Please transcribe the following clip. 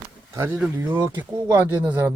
다리를 이렇게 꼬고 앉아 있는 사람.